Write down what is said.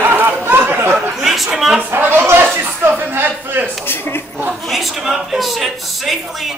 Please come up. Unless you stuff him head first. Please come up and sit safely.